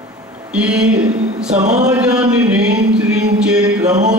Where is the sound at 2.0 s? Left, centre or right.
Centre.